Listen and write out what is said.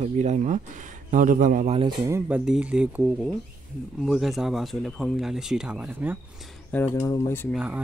ပြီးတိုင်းမှာ နောက်တစ်ပတ်မှာ ဗာလဲဆိုရင် ပတ်သီး၄9ကို မွေးကစားပါဆိုတဲ့ ဖော်မူလာလေးရှိထားပါတယ်ခင်ဗျာ။ အဲ့တော့ ကျွန်တော်တို့မိတ်ဆွေများအား